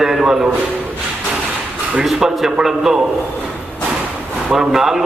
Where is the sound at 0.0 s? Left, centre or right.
Centre.